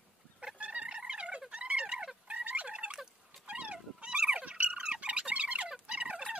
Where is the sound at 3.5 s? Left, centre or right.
Right.